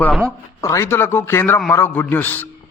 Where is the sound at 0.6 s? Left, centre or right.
Left.